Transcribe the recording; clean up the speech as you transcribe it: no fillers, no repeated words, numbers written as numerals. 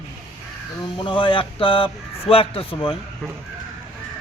মনে হয় 1টা 1:15টার সময়।